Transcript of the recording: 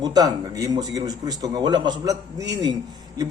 Butang nga gihimo si Ginoong Kristo nga wala masulat niining.